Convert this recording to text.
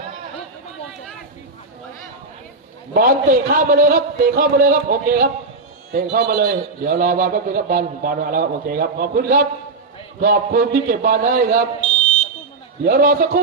บอลเตะเข้ามาเลยครับเตะเข้ามาเลยครับโอเคครับเตะเข้ามาเลยเดี๋ยวรอบอลแป๊บนึงครับบอลมาแล้วครับโอเคครับขอบคุณครับ ขอบคุณที่เก็บบอลให้ครับ เดี๋ยวรอสักครู่